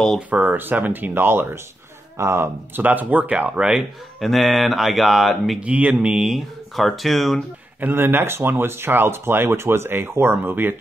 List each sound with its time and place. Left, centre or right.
0.3 s speech: right
2.8 s speech: right
4.2 s speech: centre
5.6 s speech: right
5.9 s speech: centre
6.3 s speech: centre
7.8 s speech: right